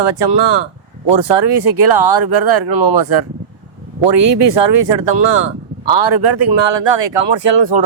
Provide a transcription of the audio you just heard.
வச்சோம்னா ஒரு சர்வீஸு கீழே 6 பேர் தான் இருக்கணுமாமா சார். ஒரு இபி சர்வீஸ் எடுத்தோம்னா 6 பேர்த்துக்கு மேலே இருந்தால் அதை கமர்ஷியல்னு சொல்கிறாங்க.